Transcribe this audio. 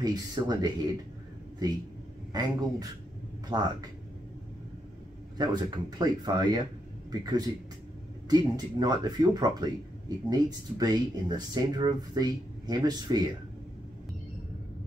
Cylinder head, the angled plug. That was a complete failure because it didn't ignite the fuel properly. It needs to be in the center of the hemisphere.